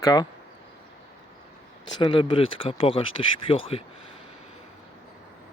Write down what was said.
Celebrytka, pokaż te śpiochy.